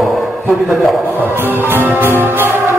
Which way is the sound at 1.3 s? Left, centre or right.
Right.